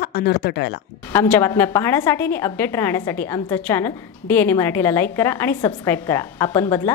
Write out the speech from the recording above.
अनर्थ टळला. आमच्या बातम्या पाहण्यासाठी आणि अपडेट राहण्यासाठी आमचं चॅनल DNA मराठीला लाईक करा आणि सबस्क्राईब करा. आपण बदला.